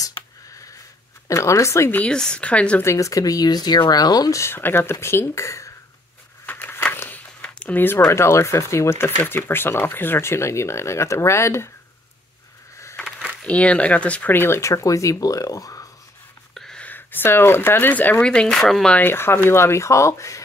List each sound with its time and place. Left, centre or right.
1.2 s speech: left
1.9 s speech: centre
2.8 s speech: left
4.4 s speech: left
6.4 s a sound: left
8.1 s speech: left
13.4 s speech: centre; by 15.9 s left
16.5 s a sound: centre
16.8 s speech: left
18.2 s speech: centre
18.9 s speech: left